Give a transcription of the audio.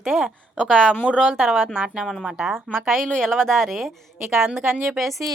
అయితే ఒక 3 రోజుల తర్వాత నాటినామన్నమాట. మా కైలు ఎలవదారి, ఇక అందుకని చెప్పేసి.